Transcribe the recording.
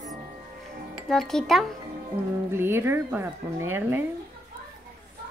Pelotita. Un glitter para ponerle.